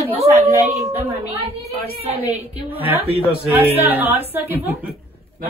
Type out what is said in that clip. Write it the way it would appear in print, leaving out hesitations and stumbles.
हामीलाई एकदम हामी हर्षले के पो? Happy Dashain. हर्ष के पो?